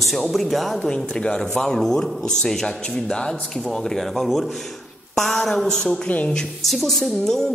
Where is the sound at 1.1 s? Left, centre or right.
Centre.